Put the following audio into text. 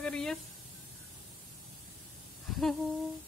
Serius.